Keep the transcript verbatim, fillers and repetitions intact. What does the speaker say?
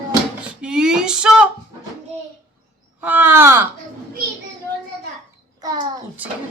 ഈശോ. ആ, ഉച്ചയ്ക്ക്.